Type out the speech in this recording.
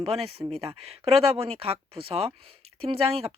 빈번했습니다. 그러다 보니 각 부서 팀장이